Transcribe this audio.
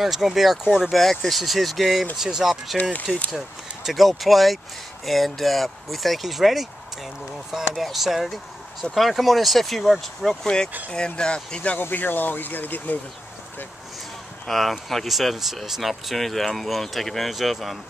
Connor's going to be our quarterback. This is his game. It's his opportunity to go play, and we think he's ready, and we're going to find out Saturday. So, Connor, come on in and say a few words real quick, and he's not going to be here long. He's got to get moving. Okay. Like you said, it's an opportunity that I'm willing to take advantage of. I'm